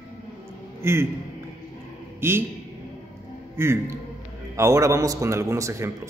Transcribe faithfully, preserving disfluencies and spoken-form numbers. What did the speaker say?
U, I, U. Ahora vamos con algunos ejemplos.